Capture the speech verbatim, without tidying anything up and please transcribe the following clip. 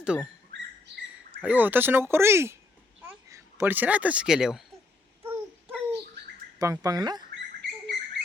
तू अयो, तसं नको करू ए. पडशील ना तसं केल्यावर. पंग पंग ना.